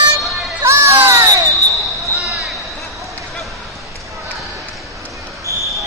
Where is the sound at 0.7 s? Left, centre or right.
Right.